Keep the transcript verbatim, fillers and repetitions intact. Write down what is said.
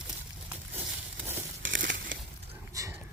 그렇지.